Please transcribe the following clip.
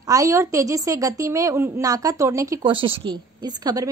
आई और तेजी से गति में नाका तोड़ने की कोशिश की। इस खबर में।